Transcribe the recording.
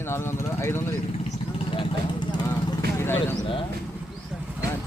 400, 500 ఇది. ఇది 500.